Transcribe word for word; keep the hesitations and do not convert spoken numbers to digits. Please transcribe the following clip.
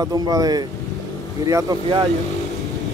La tumba de Kiriato Fiallo.